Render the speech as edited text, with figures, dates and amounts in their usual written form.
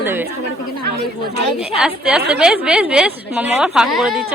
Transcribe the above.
দেবে। আস্তে আস্তে, বেশ বেশ বেশ, মামা আবার ফাঁক করে দিচ্ছে।